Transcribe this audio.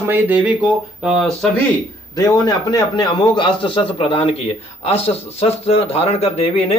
देवी को सभी देवों ने अपने अपने अमोघ अस्त्र शस्त्र प्रदान किए। अस्त्र शस्त्र धारण कर देवी ने।